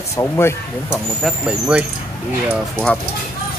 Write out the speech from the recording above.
60 đến khoảng 1m70 đi phù hợp.